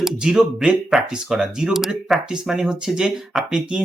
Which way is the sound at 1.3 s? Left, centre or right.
Centre.